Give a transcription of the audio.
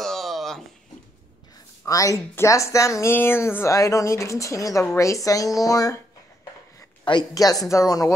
I guess that means I don't need to continue the race anymore. I guess since everyone